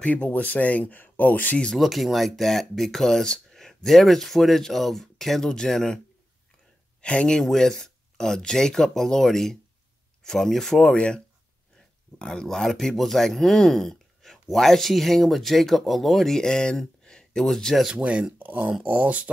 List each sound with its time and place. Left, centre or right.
0.0 s speech: left
1.8 s speech: centre
7.0 s speech: centre
17.9 s speech: centre